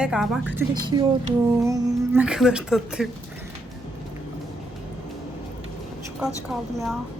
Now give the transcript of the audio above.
Galiba kötüleşiyorum. Ne kadar tatlıyım. Çok aç kaldım ya.